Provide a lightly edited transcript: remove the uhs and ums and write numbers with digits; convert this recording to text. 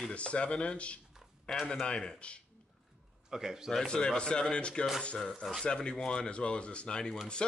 The 7-inch and the 9-inch. Okay, so right, so they have a 7-inch Ghost, a 71, as well as this 91. So